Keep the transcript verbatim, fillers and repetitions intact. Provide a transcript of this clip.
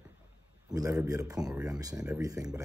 we'll ever be at a point where we understand everything, but